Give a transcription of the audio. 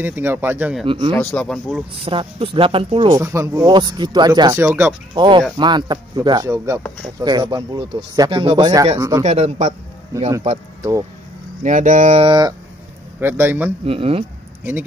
Ini tinggal pajang ya, 180. 180. 180. Oh, segitu aja. Udah Plus yogap. Oh, ya. Mantap juga. Plus yogap. 180 tuh. Stoknya nggak banyak ya. Stoknya ada 4. Tinggal 4. Tuh. Ini ada Red Diamond. Ini.